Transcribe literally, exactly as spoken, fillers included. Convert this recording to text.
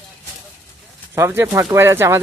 সবচেয়ে ফাঁকবাজ আছে আমাদের।